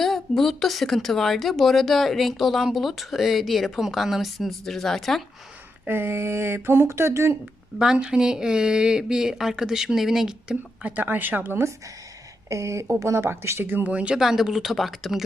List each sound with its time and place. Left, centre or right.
0.0 s speech: centre
5.9 s speech: right
7.9 s speech: centre
10.8 s speech: right
12.5 s speech: right
13.2 s speech: right
13.8 s speech: right
14.2 s speech: centre